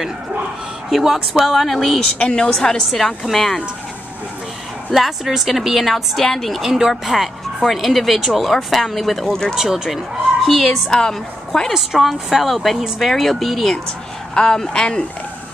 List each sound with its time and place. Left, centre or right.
0.8 s speech: centre
2.1 s speech: left
2.9 s speech: centre
4.9 s speech: centre
6.6 s speech: centre
9.6 s speech: centre
10.9 s a woman's voice: centre
11.7 s speech: centre
14.3 s speech: centre